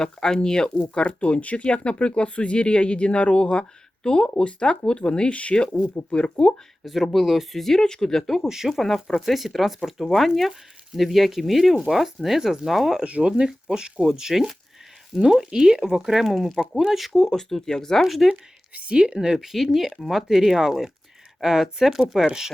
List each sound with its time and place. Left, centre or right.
0.0 s speech: centre
6.8 s speech: centre
7.6 s speech: centre
8.4 s speech: centre
8.7 s speech: centre
13.1 s speech: right
13.3 s speech: right
17.2 s speech: centre
18.0 s speech: centre
18.7 s speech: right
18.9 s speech: right
19.5 s speech: centre